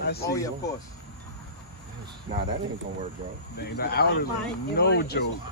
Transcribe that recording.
Oh yeah, of course. Nah, that ain't gonna work, bro. Man, the outer no joke.